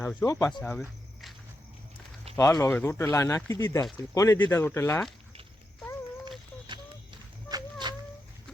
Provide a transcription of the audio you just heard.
આવશે હો પાછા હવે. તો હાલો, હવે રોટલા નાખી દીધા છે. કોને દીધા રોટલા?